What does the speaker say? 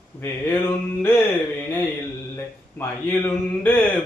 வேலுண்டு வினையில்லை மயிலுண்டு.